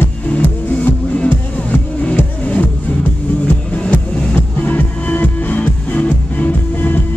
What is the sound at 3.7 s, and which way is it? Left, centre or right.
Music, left.